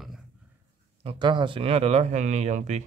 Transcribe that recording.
Maka hasilnya adalah yang ini, yang B.